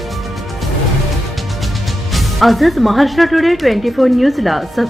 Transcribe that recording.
आजच महाराष्ट्र टुडे 24 न्यूजला.